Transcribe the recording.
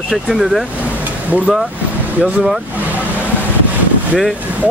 Şeklinde de burada yazı var. Ve